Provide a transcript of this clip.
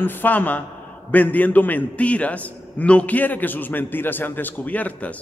Fama vendiendo mentiras, no quiere que sus mentiras sean descubiertas.